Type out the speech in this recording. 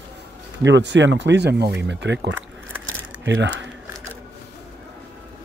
Gribat sienu flīzēm nolīmēt, re, kur ir.